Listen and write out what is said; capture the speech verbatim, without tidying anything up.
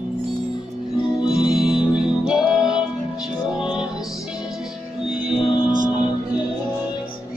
The weary world rejoices, we are.